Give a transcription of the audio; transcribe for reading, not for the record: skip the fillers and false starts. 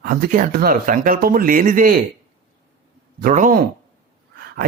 అందుకే అంటున్నారు, సంకల్పము లేనిదే దృఢం.